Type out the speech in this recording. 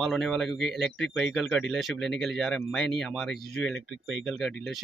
होने वाला, क्योंकि इलेक्ट्रिक व्हीकल का डीलरशिप लेने के लिए जा रहे हैं। मैं नहीं, हमारे जीजू इलेक्ट्रिक व्हीकल का डीलरशिप।